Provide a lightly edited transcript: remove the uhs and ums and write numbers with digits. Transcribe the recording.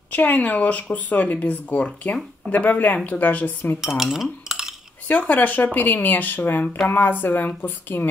Чайную ложку соли без горки. Добавляем туда же сметану. Все хорошо перемешиваем, промазываем куски.